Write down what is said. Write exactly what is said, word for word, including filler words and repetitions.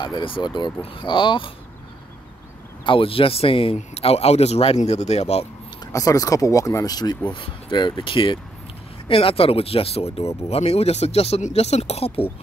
That is so adorable. Oh, I was just saying, I, I was just writing the other day about, I saw this couple walking down the street with their the kid, and I thought it was just so adorable. I mean, it was just a, just a, just a couple.